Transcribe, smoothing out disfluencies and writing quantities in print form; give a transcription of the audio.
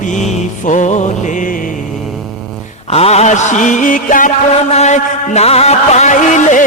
বিফলে। আশিক আপনায় না পাইলে।